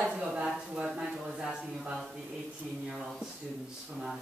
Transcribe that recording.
I'd like to go back to what Michael was asking about the 18-year-old students from out of